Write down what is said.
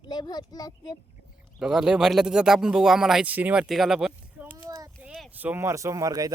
लय भर लागते. बघा, लय भारी लागते. आता आपण बघू, आम्हाला आहेत शनिवार तिघाला पण. सोमवार रे. सोमवार, सोमवार काय.